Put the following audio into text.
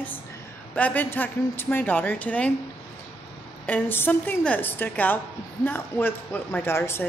But I've been talking to my daughter today, and something that stuck out, not with what my daughter said.